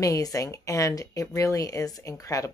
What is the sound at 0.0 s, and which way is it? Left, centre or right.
Speech, left.